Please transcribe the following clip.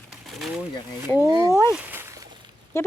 โอ้ยอยากให้เห็น โอ้ย อย่าไป